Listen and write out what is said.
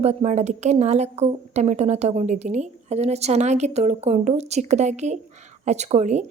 ಬಾತ್ ಮಾಡೋದಕ್ಕೆ 4 ಟೊಮೆಟೊನ ತೊಗೊಂಡಿದ್ದೀನಿ. ಅದನ್ನು ಚೆನ್ನಾಗಿ ತೊಳ್ಕೊಂಡು ಚಿಕ್ಕದಾಗಿ ಹಚ್ಕೊಳ್ಳಿ.